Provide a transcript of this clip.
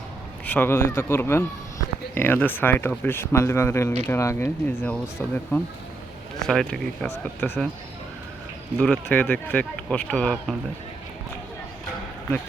সহযোগিতা করবেন। এই ওদের সাইট অফিস মালিবাগ রেলগেটের আগে। এই যে অবস্থা দেখুন, সাইটে কি কাজ করতেছে। দূরের থেকে দেখতে একটু কষ্ট হবে আপনাদের। দেখতে।